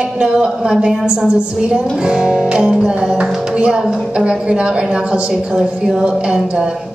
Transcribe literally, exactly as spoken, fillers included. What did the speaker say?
Know my band, Sons of Sweden, and uh, we have a record out right now called Shape Color Feel, and um,